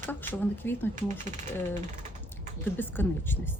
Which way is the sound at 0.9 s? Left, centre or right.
Right.